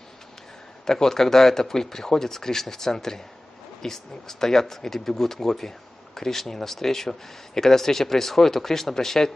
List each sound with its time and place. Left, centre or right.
0.8 s speech: centre